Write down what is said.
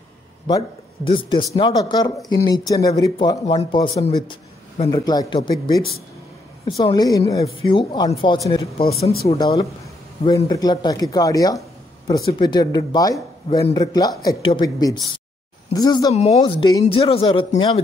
But this does not occur in each and every one person with ventricular ectopic beats. It's only in a few unfortunate persons who develop ventricular tachycardia precipitated by ventricular ectopic beats. This is the most dangerous arrhythmia.